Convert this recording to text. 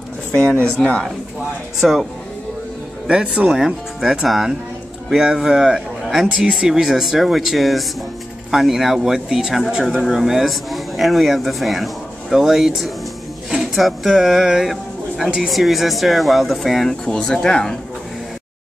The fan is not. So that's the lamp, that's on. We have a NTC resistor, which is finding out what the temperature of the room is, and we have the fan. The light heats up the NTC resistor while the fan cools it down.